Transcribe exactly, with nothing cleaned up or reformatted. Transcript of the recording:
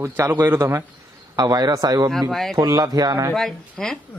ચાલુ કર્યું તમે? આ વાયરસ આવ્યો, આ વાયરસ ફોલ્લા થયા ને? હે.